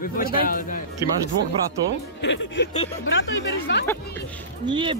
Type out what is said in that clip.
Ty máš dvoch bratov? Bratovi bereš dva? Nie.